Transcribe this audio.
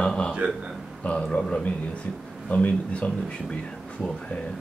Jet. Rubbing against it. Normally this one should be full of hair.